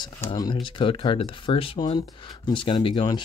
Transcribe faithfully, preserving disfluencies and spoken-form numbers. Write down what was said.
Um, there's a code card to the first one. I'm just gonna be going